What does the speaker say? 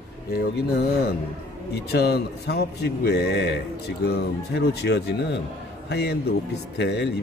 예, 여기는 이천 상업지구에 지금 새로 지어지는 하이엔드 오피스텔.